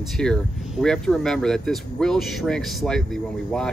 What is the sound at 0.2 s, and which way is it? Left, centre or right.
Speech, centre.